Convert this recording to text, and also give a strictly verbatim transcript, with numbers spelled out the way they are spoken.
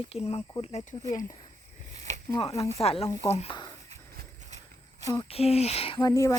กินมังคุดและทุเรียน เงาะลังสาดลองกอง โอเค วันนี้วัน